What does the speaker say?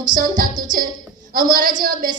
નુકસાન થતું છે. અમારા જેવા.